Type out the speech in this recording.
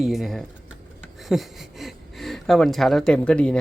นะฮะ ถ้ามันชาร์จแล้วเต็มก็ดีนะ